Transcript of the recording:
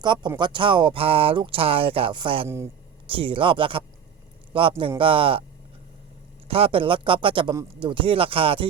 ก็ผมก็เช่าพาลูกชายกับแฟนขี่รอบแล้วครับ รอบหนึ่งก็ ถ้าเป็นรถกอล์ฟก็จะอยู่ที่ราคาที่